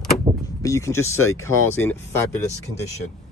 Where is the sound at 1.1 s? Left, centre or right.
Left.